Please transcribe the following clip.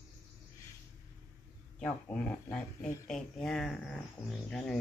Cho cũng một lại đây tê thế cũng ra.